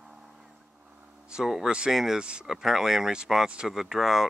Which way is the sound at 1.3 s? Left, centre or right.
Centre.